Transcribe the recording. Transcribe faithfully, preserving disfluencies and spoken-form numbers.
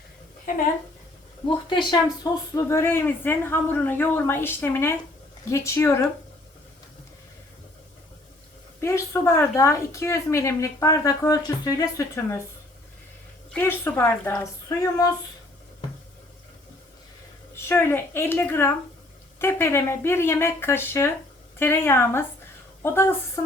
Hemen muhteşem soslu böreğimizin hamurunu yoğurma işlemine geçiyorum. Bir su bardağı iki yüz milimlik bardak ölçüsüyle sütümüz. Bir su bardağı suyumuz. Şöyle elli gram tepeleme bir yemek kaşığı tereyağımız. Oda ısısında.